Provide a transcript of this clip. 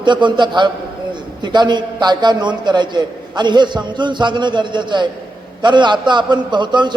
कोणत्या कोणत्या ठिकाणी काय काय नोंद करायची आहे आणि हे समजून सांगणं गरजेचं आहे, कारण आता आपण बहुतांश.